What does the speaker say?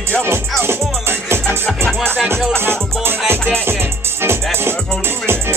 Yellow. I was born like that. And once I told him I was born like that, that's the police.